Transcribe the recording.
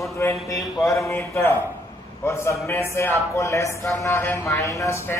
220 पर मीटर और सब में से आपको लेस करना है -10।